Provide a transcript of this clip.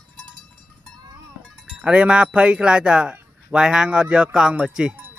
អរិមាភ័យខ្លាចតែវាយហាងអត់យកកង់មកជិះ។